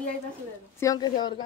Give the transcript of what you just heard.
Sí, aunque sea orgánico.